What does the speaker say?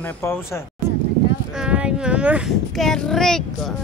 Una pausa. Ay, mamá, qué rico.